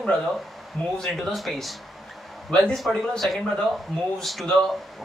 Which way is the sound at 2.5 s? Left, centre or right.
Centre.